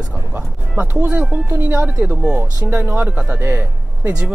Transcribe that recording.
ですかとか、まあ、当然本当にね、ある程度もう信頼のある方で、ね、自分